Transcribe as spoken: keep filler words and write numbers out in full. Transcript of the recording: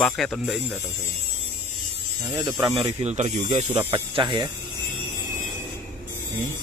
Pakai atau enggak ini enggak tahu saya ini. Nah, ini ada primary filter juga sudah pecah ya. Ini.